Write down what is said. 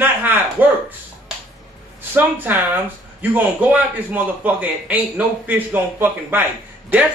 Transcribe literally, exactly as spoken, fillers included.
Not how it works. Sometimes you gonna go out this motherfucker and ain't no fish gonna fucking bite. That's